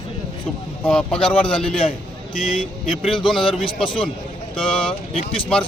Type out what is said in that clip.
पगारवाढ झालेली आहे, ती एप्रिल 2020पासून तर 31 मार्च.